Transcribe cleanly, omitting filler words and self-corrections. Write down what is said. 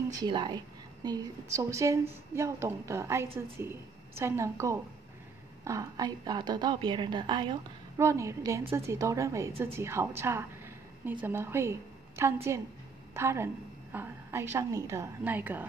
起来。你首先要懂得爱自己，才能够得到别人的爱哦。若你连自己都认为自己好差，你怎么会看见他人爱上你的那个？